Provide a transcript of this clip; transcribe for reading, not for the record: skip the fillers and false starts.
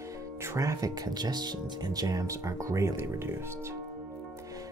Traffic congestions and jams are greatly reduced.